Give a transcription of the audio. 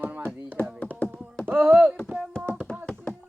আমার মাঝি হিসাবে। ওহো।